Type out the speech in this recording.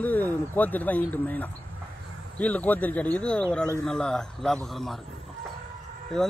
இந்த கோத்திரி தான் ஈல்டு மெயினாக. ஈல்டு கோத்திரி கிடைக்குது, ஓரளவுக்கு நல்லா லாபகரமாக இருக்குது. இது வந்து.